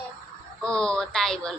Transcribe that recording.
ও তাই বল।